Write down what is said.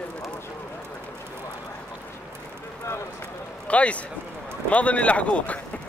قيس ما أظن يلحقوك.